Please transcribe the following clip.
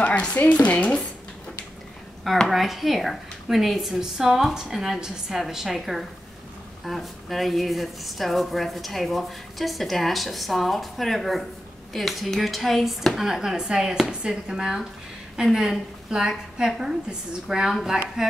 Our seasonings are right here. We need some salt, and I just have a shaker that I use at the stove or at the table. Just a dash of salt, whatever is to your taste. I'm not going to say a specific amount. And then black pepper. This is ground black pepper.